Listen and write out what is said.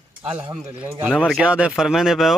الحمدللہ۔ منور کیا آہدے فرمیندے پئے ہو؟